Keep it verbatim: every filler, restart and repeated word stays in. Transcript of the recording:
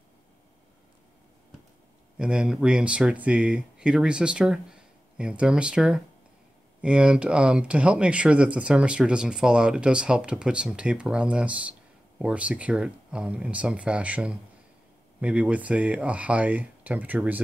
And then reinsert the heater resistor and thermistor. And um, to help make sure that the thermistor doesn't fall out, it does help to put some tape around this or secure it um, in some fashion, maybe with a, a high temperature resistor.